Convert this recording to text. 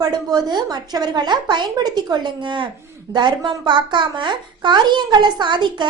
போது மற்றவர்களை பயன்படுத்தி கொள்ளுங்க. தர்மம் பார்க்காம காரியங்களை சாதிக்க.